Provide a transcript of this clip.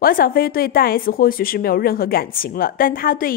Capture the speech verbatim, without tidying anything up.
汪小菲对大 S 或许是没有任何感情了，但他对。